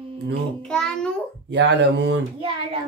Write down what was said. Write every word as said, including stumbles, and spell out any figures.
نو. كانوا يعلمون. يعلمون.